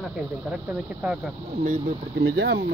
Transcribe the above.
La gente, ¿en carácter de qué está acá? Porque me llaman.